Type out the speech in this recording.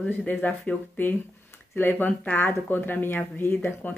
Os desafios que têm se levantado contra a minha vida, contra